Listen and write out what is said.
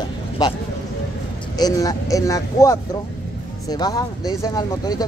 Va. En la 4 se bajan, le dicen al motorista.